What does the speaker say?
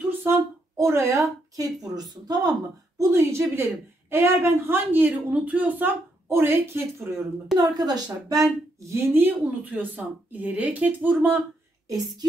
Unutursan oraya ket vurursun, tamam mı? Bunu iyice bilelim. Eğer ben hangi yeri unutuyorsam oraya ket vuruyorum. Şimdi arkadaşlar ben yeniyi unutuyorsam ileriye ket vurma, eski